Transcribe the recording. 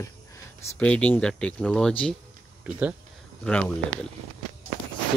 Spreading the technology to the ground level.